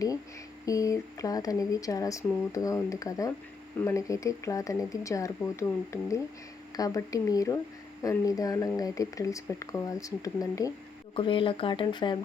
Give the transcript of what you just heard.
ఈ క్లాత్ అనేది చాలా స్మూత్గా ఉంది కదా, మనకైతే క్లాత్ అనేది జారిపోతూ ఉంటుంది. కాబట్టి మీరు నిదానంగా అయితే ప్రిల్స్ పెట్టుకోవాల్సి ఉంటుందండి. ఒకవేళ కాటన్ ఫ్యాబ్రిక్.